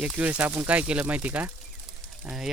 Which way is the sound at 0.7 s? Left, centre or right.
Right.